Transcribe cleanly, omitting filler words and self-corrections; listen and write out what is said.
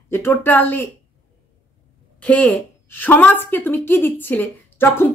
যে টোটালি খেয়ে সমাজকে তুমি কি দিচ্ছিলে যখন।